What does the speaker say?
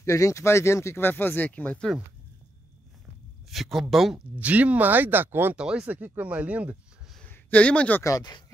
E a gente vai vendo o que que vai fazer aqui, mas turma, ficou bom demais da conta. Olha isso aqui que coisa mais linda. E aí, mandiocada?